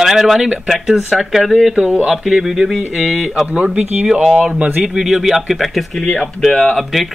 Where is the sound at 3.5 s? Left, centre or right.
Right.